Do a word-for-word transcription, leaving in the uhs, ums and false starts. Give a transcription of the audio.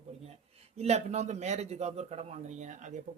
போகிறீங்க, இல்லை அப்படின்னா வந்து மேரேஜுக்காக வந்து ஒரு கடன் வாங்குறீங்க, அது எப்போ.